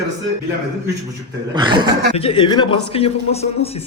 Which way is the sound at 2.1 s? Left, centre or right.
Centre.